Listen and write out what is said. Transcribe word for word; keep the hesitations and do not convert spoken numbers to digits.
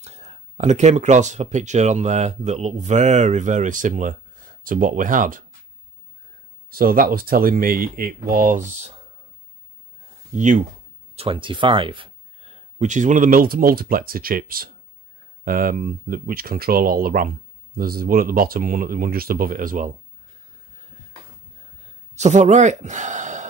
And I came across a picture on there that looked very, very similar to what we had. So that was telling me it was U twenty-five, which is one of the multi multiplexer chips, um, which control all the RAM. There's one at the bottom, one, at the one just above it as well. So I thought, right,